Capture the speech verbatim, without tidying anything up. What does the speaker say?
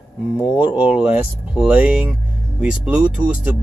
More or less playing with Bluetooth. The